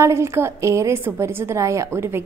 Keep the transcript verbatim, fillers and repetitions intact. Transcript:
മലയാളികൾക്ക് ഏറെ സുപരിചിതനായ ഒരു.